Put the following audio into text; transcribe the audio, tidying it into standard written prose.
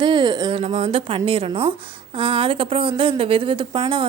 நம்ம வந்து பண்ணிடணும். அதுக்கப்புறம் வந்து இந்த வெதுவெதுப்பான.